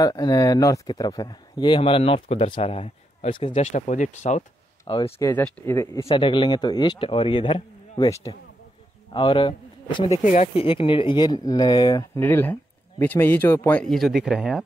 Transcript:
North की तरफ है, ये हमारा नॉर्थ को दर्शा रहा है, और इसके just opposite south, और इसके जस्ट इस साइड अगर लेंगे तो ईस्ट, और ये इधर वेस्ट। और इसमें देखिएगा कि एक ये निडल है बीच में, ये जो पॉइंट, ये जो दिख रहे हैं आप,